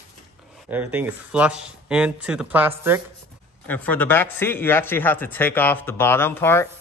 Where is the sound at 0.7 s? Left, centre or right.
Centre.